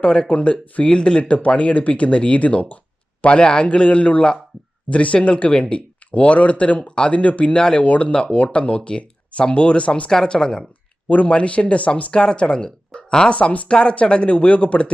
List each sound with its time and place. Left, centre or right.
0.0 s a man's voice: left
3.2 s a man's voice: left
6.1 s speech: left
7.5 s a man's voice: left
7.8 s speech: left
8.1 s a man's voice: left
10.2 s speech: left
11.3 s speech: left
12.1 s speech: left
13.3 s speech: left
13.7 s speech: left